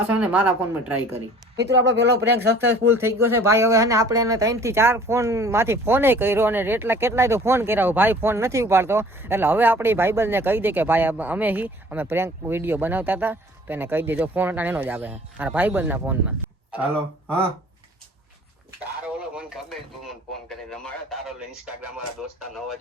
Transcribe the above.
પાછો ને મારા ફોનમાં ટ્રાય કરી. મિત્રો, આપણો પેલો પ્રેન્ક સક્સેસફુલ થઈ ગયો છે ભાઈ. હવે હે ને આપણે એને 3 થી 4 ફોનમાંથી ફોન કર્યો અને એટલા કેટલાય તો ફોન કર્યા, ભાઈ ફોન નથી ઉપાડતો. એટલે હવે આપણી ભાઈબંધને કહી દે કે ભાઈ, અમે પ્રેન્ક વિડીયો બનાવતા હતા, તો એને કહી દેજો. ફોન અટાણે એનો જ આવે છે મારા ભાઈબંધના ફોનમાં. હાલો, હા. તારો ઓલો મને ખબર, તું મને ફોન કરી રમાડે. તારો ઓલો ઇન્સ્ટાગ્રામ વાળા દોસ્તાર નવા.